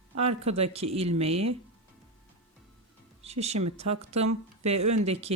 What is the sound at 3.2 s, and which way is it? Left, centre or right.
Speech, centre.